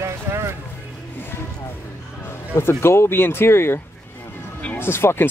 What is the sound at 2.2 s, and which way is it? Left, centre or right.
Speech, left.